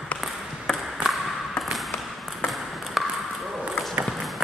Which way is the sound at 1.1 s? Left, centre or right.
Centre.